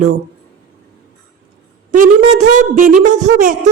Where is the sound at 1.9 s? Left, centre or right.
Right.